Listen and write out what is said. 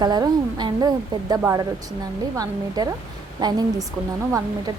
Colour and పెద్ద border వచ్చిందండి. 1 metre lining తీసుకున్నాను. 1 మీటర్.